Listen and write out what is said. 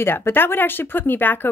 That. But that would actually put me back